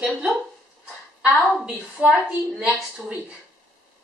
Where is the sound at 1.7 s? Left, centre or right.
Centre.